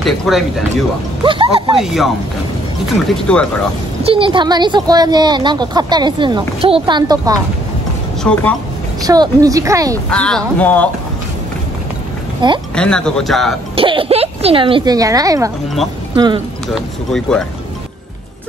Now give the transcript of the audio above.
てこれみたいな言うわ。あ、これいいやんみたいな。いつも適当やから。うちにたまにそこでなんか買ったりすんの。ショーパンとか。ショーパン？短いズボン。あ、もう。え？変なとこちゃう。エッチな店じゃないわ。ほんま？うん。じゃあそこ行こうや。